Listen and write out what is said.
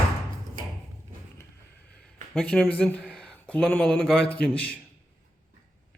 Makinemizin kullanım alanı gayet geniş.